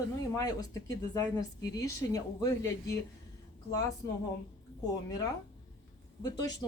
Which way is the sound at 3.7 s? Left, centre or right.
Centre.